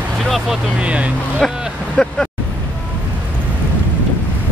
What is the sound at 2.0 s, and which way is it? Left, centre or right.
Vehicle, centre.